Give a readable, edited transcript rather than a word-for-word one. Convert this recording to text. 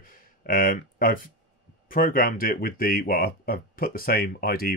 I've programmed it with the, well, I've put the same ID